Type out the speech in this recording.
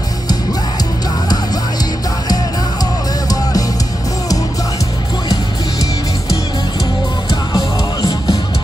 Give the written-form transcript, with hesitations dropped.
Enkä väitä enää olevani muuta kuin tiivistynyt huokaus.